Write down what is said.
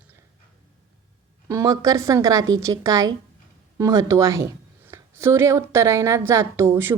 मकर संक्रांतीचे काय महत्त्व आहे? सूर्य उत्तरायणात जातो.